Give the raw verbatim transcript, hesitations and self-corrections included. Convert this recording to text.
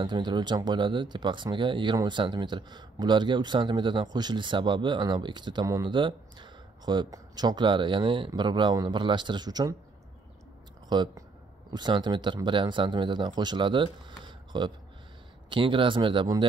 Santimetr o'lcham qo'yiladi, tepa qismiga yigirma uch santimetr. Bularga uch santimetrdan qo'shilish sababi ana bu ikkita tomonida, xo'p, choklari, ya'ni bir-birini birlashtirish uchun, xo'p, uch santimetr, bir yarim santimetrdan qo'shiladi. Xo'p, keyingi razmerda bunda.